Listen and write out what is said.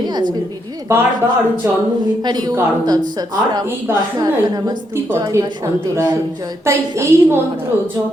বারবার জন্ম মৃত্যুর কারণ, আর এই বাসনাই মুক্তি পথের অন্তরায়। তাই এই মন্ত্র।